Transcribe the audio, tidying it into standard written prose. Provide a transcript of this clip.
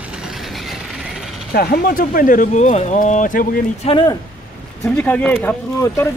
자, 한 번 점프했는데 여러분, 제가 보기에는 이 차는 듬직하게 앞으로 떨어지.